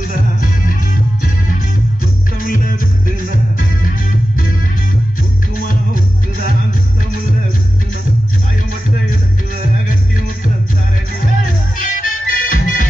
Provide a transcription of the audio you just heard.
குத்தமில்ல குத்துனா குத்துமா குத்துதான் குத்தமில்ல குத்துனா காயம்பட்ட இடத்துல கட்டி முத்தம் தரண்டி.